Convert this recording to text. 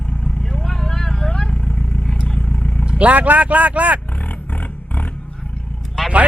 ลากลากลากลาก ถอย